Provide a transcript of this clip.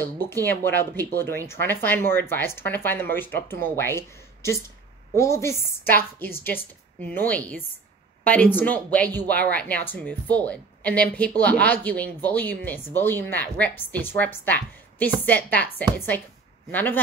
Looking at what other people are doing, trying to find more advice, trying to find the most optimal way. Just all of this stuff is just noise, but it's not where you are right now to move forward. And then people are arguing volume this, volume that, reps this, reps that, this set, that set. It's like, none of